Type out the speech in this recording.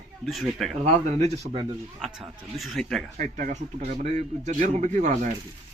260 টাকা। রাজধানীর নিজস্ব ব্র্যান্ডের জুতা। আচ্ছা আচ্ছা, 260 টাকা। 60 টাকা, 70 টাকা, মানে যেরকম বিক্রি করা যায় আর কি।